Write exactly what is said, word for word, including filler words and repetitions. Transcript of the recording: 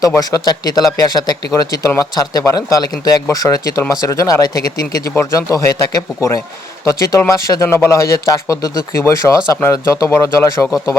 বয়স্ক চারটি তেলাপিয়ার সাথে একটি করে চিতল মাছ ছাড়তে পারেন, তাহলে কিন্তু এক বছরের চিতল মাছের ওজন আড়াই থেকে তিন কেজি পর্যন্ত হয়ে থাকে পুকুরে। তো চিতল মাছের জন্য বলা হয় যে চাষ পদ্ধতি খুবই সহজ। আপনারা যত বড় জলাশয় হোক অথবা